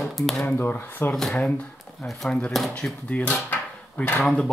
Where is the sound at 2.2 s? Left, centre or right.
Centre.